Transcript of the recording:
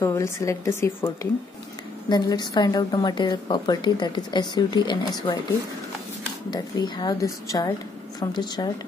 So we'll select the C14. Then let's find out the material property, that is SUT and SYT, that we have this chart. From the chart.